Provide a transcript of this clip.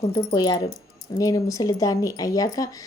పోయారు. నేను ముసలిదాన్ని అయ్యాక.